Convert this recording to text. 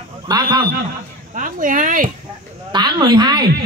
3-0. 8-12. 8-12.